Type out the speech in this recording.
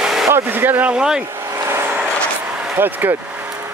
Oh, did you get it online? That's good.